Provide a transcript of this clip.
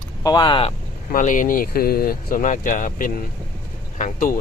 เพราะว่ามาเลนี่คือส่วนมากจะเป็น หางตู้